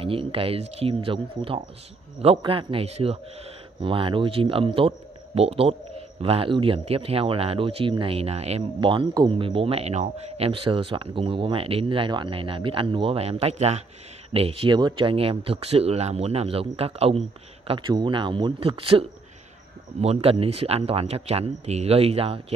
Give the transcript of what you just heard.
Những cái chim giống Phú Thọ gốc gác ngày xưa và đôi chim âm tốt, bộ tốt. Và ưu điểm tiếp theo là đôi chim này là em bón cùng với bố mẹ nó, em sờ soạn cùng với bố mẹ đến giai đoạn này là biết ăn lúa và em tách ra để chia bớt cho anh em thực sự là muốn làm giống. Các ông, các chú nào muốn thực sự muốn cần đến sự an toàn chắc chắn thì gây ra.